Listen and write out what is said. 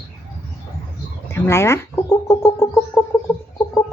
ทำไรวะกุ๊กกุ๊กกุ๊กกุ๊กกุ๊กกุ๊กกุ๊กกุ๊กกุ๊กกุ๊ก